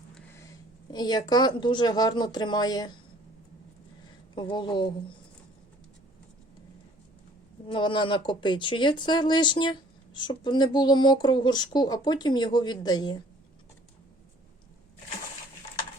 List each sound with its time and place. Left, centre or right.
0.9 s speech: centre
4.4 s speech: centre
7.7 s speech: centre